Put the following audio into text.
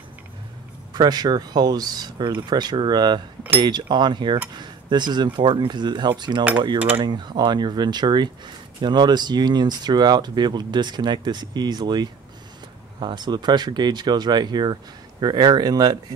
Pressure hose, or the pressure gauge on here. This is important because it helps you know what you're running on your Venturi. You'll notice unions throughout to be able to disconnect this easily. So the pressure gauge goes right here. Your air inlet